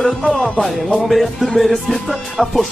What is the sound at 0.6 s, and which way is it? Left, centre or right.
Speech, centre.